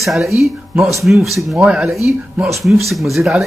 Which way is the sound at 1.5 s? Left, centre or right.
Centre.